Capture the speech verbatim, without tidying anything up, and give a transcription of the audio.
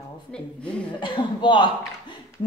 Lauf Nee. Gewinne. Boah.